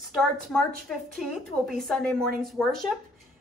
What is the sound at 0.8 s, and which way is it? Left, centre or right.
A woman's voice, centre.